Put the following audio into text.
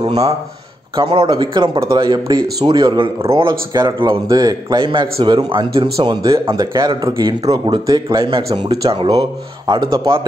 சொல்லணும்னா கமலோட விக்ரம் படத்தில் எப்படி சூரிய அவர்கள் ரோலக்ஸ் கேரக்டரில் வந்து கிளைமேக்ஸ் வெறும் 5 நிமிஷம் வந்து அந்த கேரக்டருக்கு இன்ட்ரோ கொடுத்து கிளைமேக்ஸை முடித்தாங்களோ, அடுத்த பார்ட்.